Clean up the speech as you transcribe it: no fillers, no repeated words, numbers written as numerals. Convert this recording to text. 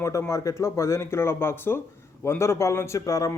Tomato మార్కెట్లో 15 కిలోల box 100 రూపాయల నుంచి ప్రారంభం.